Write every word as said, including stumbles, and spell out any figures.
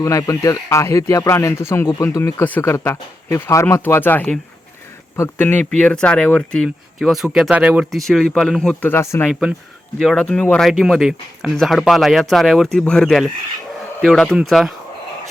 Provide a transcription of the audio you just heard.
नाही, पण त्या आहेत या प्राण्यांचं संगोपन तुम्ही कसं करता हे फार महत्त्वाचं आहे. फक्त नेपियर चाऱ्यावरती किंवा सुक्या चाऱ्यावरती शेळीपालन होतंच असं नाही, पण जेवढा तुम्ही व्हरायटीमध्ये आणि झाडपाला या चाऱ्यावरती भर द्याल तेवढा तुमचा.